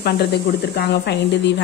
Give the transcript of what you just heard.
பண்றதுக்கு கொடுத்துருக்காங்க. Find the